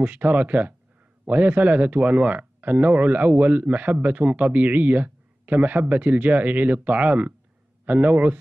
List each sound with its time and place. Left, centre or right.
0.0 s speech: right